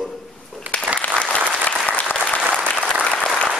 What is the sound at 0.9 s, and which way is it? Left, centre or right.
Applause, right.